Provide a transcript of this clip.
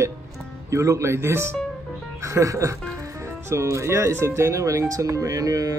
You look like this. So yeah, it's a Daniel Wellington manual.